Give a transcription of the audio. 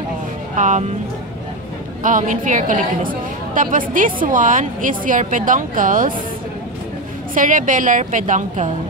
Inferior colliculus. Tapos this one is your peduncles, cerebellar peduncle.